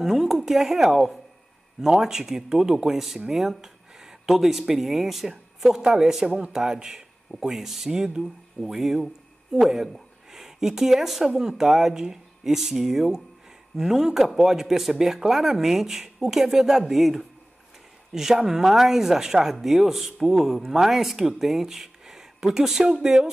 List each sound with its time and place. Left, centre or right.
0.0 s speech: centre
6.2 s speech: centre
6.6 s speech: centre